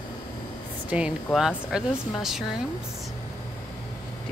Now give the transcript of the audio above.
Stained glass. Are those mushrooms?